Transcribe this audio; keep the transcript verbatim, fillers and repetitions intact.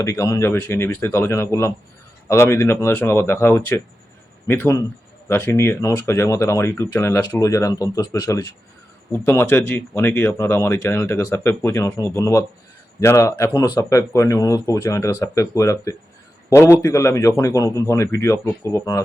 কেমন যাবে সে নিয়ে বিস্তারিত আলোচনা করলাম। আগামী দিন আপনাদের সঙ্গে আবার দেখা হচ্ছে মিথুন রাশি নিয়ে। নমস্কার, জয় মাতার। আমার YouTube channel astrologer and তন্ত্র স্পেশালিস্ট উত্তম আচার্য। অনেকেই আপনারা আমার এই চ্যানেলটাকে সাবস্ক্রাইব করেছেন, অসংখ্য ধন্যবাদ। যারা এখনও সাবস্ক্রাইব করেনি, অনুরোধ করবো চ্যানেলটাকে সাবস্ক্রাইব করে রাখতে। পরবর্তীকালে আমি যখনই কোনো নতুন ধরনের ভিডিও আপলোড করবো, আপনারা।